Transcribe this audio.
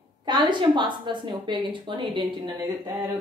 Calcium ఫాస్ఫరస్ని ఉపయోగించుకొని ఈ dentine అనేది తయారవుతుంది.